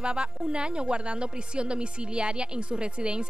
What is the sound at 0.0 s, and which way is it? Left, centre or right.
A woman's voice, right.